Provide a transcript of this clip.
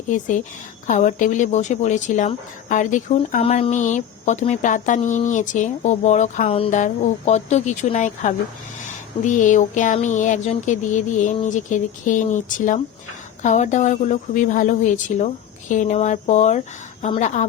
এসে খাবার টেবিলে বসে পড়েছিলাম। আর দেখুন, আমার মেয়ে প্রথমে পাতা নিয়ে নিয়েছে। ও বড় খাওনদার, ও কত কিছু নাই খাবে। দিয়ে ওকে আমি একজনকে দিয়ে দিয়ে নিজে খেয়ে নিচ্ছিলাম। খাবার দাবারগুলো খুবই ভালো হয়েছিল। খেয়ে নেওয়ার পর আমরা।